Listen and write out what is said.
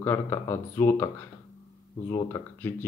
Карта от Zotac GT.